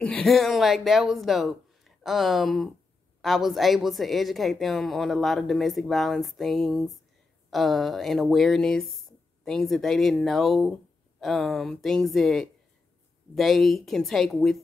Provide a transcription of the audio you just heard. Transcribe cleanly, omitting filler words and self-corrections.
Like, that was dope. I was able to educate them on a lot of domestic violence things, and awareness, things that they didn't know, things that they can take with